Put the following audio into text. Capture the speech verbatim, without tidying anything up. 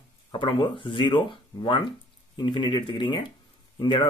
அப்புறம் zero one infinity எடுத்துக்கிறீங்க. இந்த இடம்.